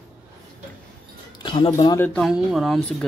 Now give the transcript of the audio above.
खाना बना लेता हूँ आराम से।